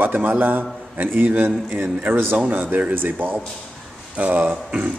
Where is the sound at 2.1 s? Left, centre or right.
Right.